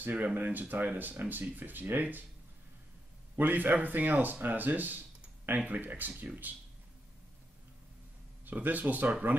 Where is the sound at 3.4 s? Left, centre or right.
Right.